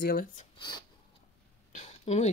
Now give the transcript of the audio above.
Делается. Ну и